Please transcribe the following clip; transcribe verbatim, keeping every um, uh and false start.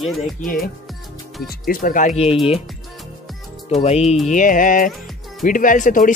ये देखिए कुछ इस प्रकार की है ये। तो भाई ये है वीट वेल से थोड़ी।